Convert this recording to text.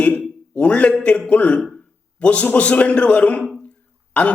உள்ளத்திற்குள் பொசுபொசுவென்று வரும். அந்த.